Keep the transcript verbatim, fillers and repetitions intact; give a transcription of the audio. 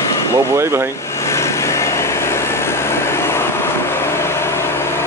Lopen we even heen.